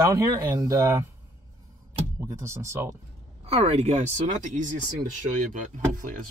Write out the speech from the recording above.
Down here, and we'll get this installed. Alrighty guys, so not the easiest thing to show you, but hopefully as